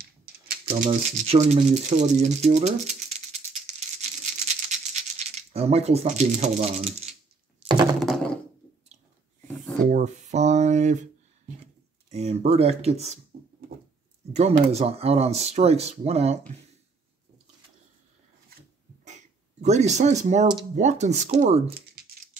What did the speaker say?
Gomez, journeyman utility infielder. Michael's not being held on. 4-5. And Byrdak gets Gomez out on strikes. 1 out. Grady Sizemore walked and scored.